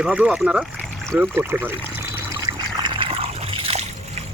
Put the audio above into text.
এভাবেও আপনারা প্রয়োগ করতে পারেন।